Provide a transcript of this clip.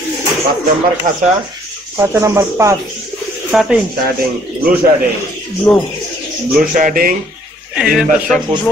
5 number খাঁচা। খাঁচা number 5, শার্টিং। শার্টিং, blue শার্টিং। Blue. Blue শার্টিং। ডিম বাচ্চা।